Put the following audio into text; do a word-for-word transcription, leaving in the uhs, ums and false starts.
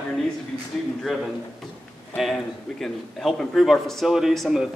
Here needs to be student-driven, and we can help improve our facility. Some of the